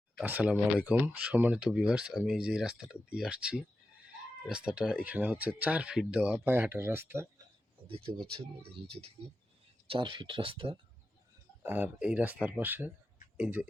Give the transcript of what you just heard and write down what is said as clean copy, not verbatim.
আসসালামু আলাইকুম সম্মানিত ভিউয়ার্স, আমি এই যে রাস্তাটা দিয়ে আসছি, রাস্তাটা এখানে হচ্ছে 4 ফিট দেওয়া পায়ে হাঁটার রাস্তা, দেখতে পাচ্ছেন নিচে থেকে 4 ফিট রাস্তা। আর এই রাস্তার পাশে এই যে।